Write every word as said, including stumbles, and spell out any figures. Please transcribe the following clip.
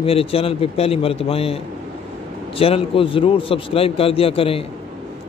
मेरे चैनल पे पहली मरतबा आए हैं, चैनल को ज़रूर सब्सक्राइब कर दिया करें।